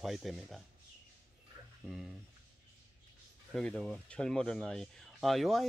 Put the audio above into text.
화이트입니다. 여기도 철모른 아이. 아, 요 아이.